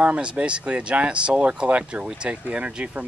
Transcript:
Farm is basically a giant solar collector. We take the energy from